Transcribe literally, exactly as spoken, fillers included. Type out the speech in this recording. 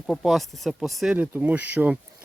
Попастися по силі, тому що.